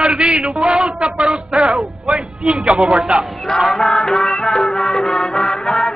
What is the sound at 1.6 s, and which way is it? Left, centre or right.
Music, centre.